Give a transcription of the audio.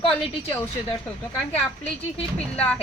क्वालिटीची औषधं ठेवतो, कारण की आपली जी ही पिल्लं आहेत.